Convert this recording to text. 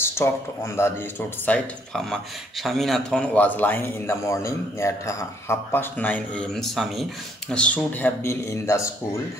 Stopped on the roadside. Swaminathan was lying in the morning at 9:30 a.m. Swami should have been in the school.